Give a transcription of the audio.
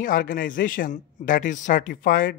Organization that is certified.